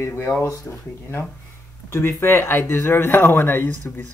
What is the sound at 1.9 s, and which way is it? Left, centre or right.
Speech, left.